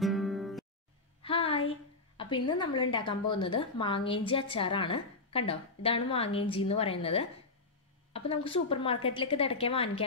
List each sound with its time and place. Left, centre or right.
0.0 s music: centre
1.2 s a sound: centre
2.1 s a woman's voice: centre